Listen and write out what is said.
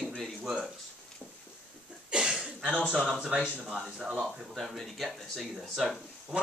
Really works. And also an observation of mine is that a lot of people don't really get this either. So what